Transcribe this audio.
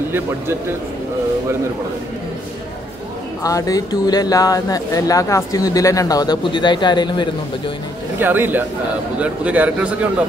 വലിയ ബഡ്ജറ്റ് വരുന്നൊരു പടമായിരിക്കും. ആട് 2-ലെ എല്ലാ കാസ്റ്റിംഗും ഇതിൽ തന്നെ ഉണ്ടാവും, അതോ പുതിയതായിട്ട് ആരെങ്കിലും വരുന്നുണ്ടോ ജോയിൻ ആയിട്ട്? എനിക്കറിയില്ല. പുതിയ ക്യാരക്ടേഴ്സൊക്കെ ഉണ്ട്.